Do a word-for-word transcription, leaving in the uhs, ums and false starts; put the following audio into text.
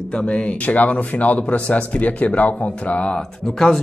Também chegava no final do processo, queria quebrar o contrato. No caso